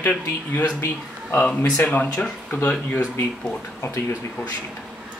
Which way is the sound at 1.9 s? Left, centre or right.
Left.